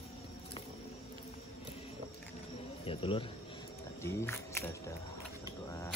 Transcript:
Ya dulur, tadi saya sudah berdoa.